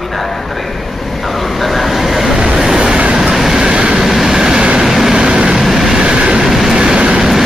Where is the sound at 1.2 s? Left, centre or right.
Centre.